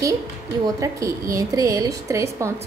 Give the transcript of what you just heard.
E o outro aqui. E entre eles, 3 pontos.